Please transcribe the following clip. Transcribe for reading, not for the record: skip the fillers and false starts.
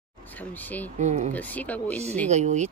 3C. 응. 그 C가 고 있네. C가 요.